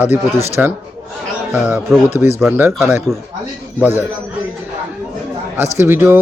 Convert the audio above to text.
আদি প্রতিষ্ঠান প্রগতি বীজ ভান্ডার, কানাইপুর বাজার। আজকের ভিডিও।